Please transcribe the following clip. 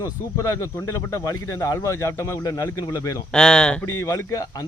சூப்பரா இருக்கும். தொண்டையில பட்ட வலிக்கிட்டு அந்த அல்வா சாப்பிட்ட மாதிரி உள்ள நழுக்குன்னு உள்ள போயிடும். அப்படி வழுக்க அந்த.